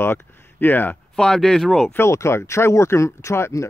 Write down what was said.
Yeah, 5 days in a row. Fellow cuck, try working, try.